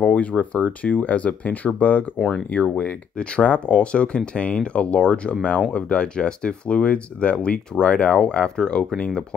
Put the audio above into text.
Always referred to as a pincher bug or an earwig. The trap also contained a large amount of digestive fluids that leaked right out after opening the plant.